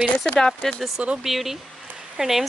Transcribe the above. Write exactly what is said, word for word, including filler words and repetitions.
We just adopted this little beauty. Her name's